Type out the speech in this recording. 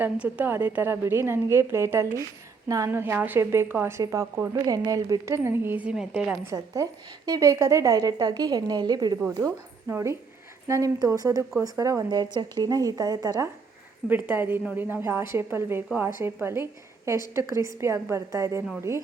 ಅನಿಸುತ್ತೋ ಅದೇ ಥರ ಬಿಡಿ. ನನಗೆ ಪ್ಲೇಟಲ್ಲಿ ನಾನು ಯಾವ ಶೇಪ್ ಬೇಕೋ ಆ ಶೇಪ್ ಹಾಕ್ಕೊಂಡು ಎಣ್ಣೆಯಲ್ಲಿ ಬಿಟ್ಟರೆ ನನಗೆ ಈಸಿ ಮೆಥಡ್ ಅನಿಸುತ್ತೆ. ನೀವು ಬೇಕಾದರೆ ಡೈರೆಕ್ಟಾಗಿ ಎಣ್ಣೆಯಲ್ಲಿ ಬಿಡ್ಬೋದು. ನೋಡಿ, ನಾನು ನಿಮ್ಗೆ ತೋರಿಸೋದಕ್ಕೋಸ್ಕರ ಒಂದೆರಡು ಚಕ್ಲಿನ ಈ ಥರ ಬಿಡ್ತಾಯಿದ್ದೀನಿ ನೋಡಿ. ನಾವು ಯಾವ ಶೇಪಲ್ಲಿ ಬೇಕೋ ಆ ಶೇಪಲ್ಲಿ ಎಷ್ಟು ಕ್ರಿಸ್ಪಿಯಾಗಿ ಬರ್ತಾಯಿದೆ ನೋಡಿ.